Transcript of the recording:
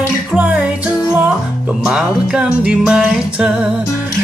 ไม่ใครทะเลาะก็มารักกันดีไหมเธอ